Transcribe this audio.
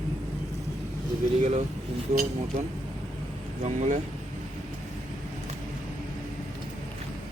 বেরিয়ে গেল কিন্তু মতন জঙ্গলে।